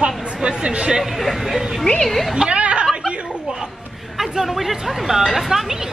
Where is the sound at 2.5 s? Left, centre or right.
Right.